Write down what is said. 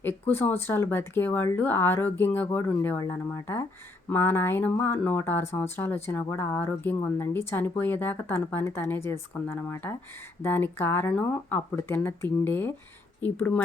ఎక్కువ సంవత్సరాలు బతికేవాళ్ళు ఆరోగ్యంగా కూడా ఉండేవాళ్ళు అనమాట. మా నాయనమ్మ 106 సంవత్సరాలు వచ్చినా కూడా ఆరోగ్యంగా ఉందండి. చనిపోయేదాకా తన పని తనే చేసుకుందనమాట. దానికి కారణం అప్పుడు తిన్న తిండే. ఇప్పుడు.